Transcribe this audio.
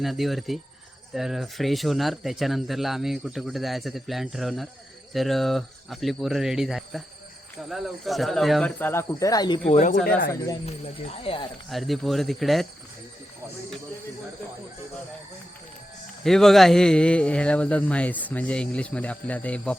नदीवरती. तर फ्रेश होणार, त्याच्यानंतरला आम्ही कुठे कुठे जायचं ते प्लॅन ठरवणार. तर आपली पोरं रेडी झाली. सत्यम. चला, कुठे राहिली पोरं, कुठे राहिली? अर्धी पोरं तिकडे आहेत. हे बघा, हे ह्याला बोलतात म्हैस, म्हणजे इंग्लिशमध्ये आपल्या ते.